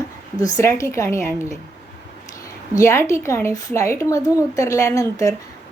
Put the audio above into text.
दुसऱ्या ठिकाणी आणले. या ठिकाणी फ्लाईटमधून उतरल्यानंतर.